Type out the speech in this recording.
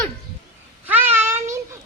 Hi, I am in.